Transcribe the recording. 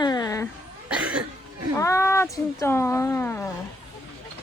아, 진짜.